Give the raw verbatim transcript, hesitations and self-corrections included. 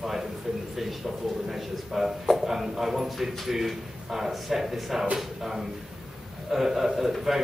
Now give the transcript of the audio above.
And fin- finished off all the measures, but um, I wanted to uh, set this out um, uh, uh, uh, very.